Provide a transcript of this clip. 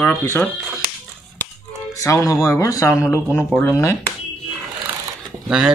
কৰাৰ পিছত চাউণ্ড হ'ব, এইবোৰ চাউণ্ড হ'লেও কোনো প্ৰব্লেম নাই। লাহে।